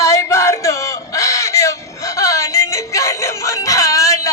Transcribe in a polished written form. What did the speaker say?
ಸಾಯ್ಬಾರ್ದು. ಯಪ್ಪ, ನಿನ್ನ ಕಣ್ಣು ಮುಂದ.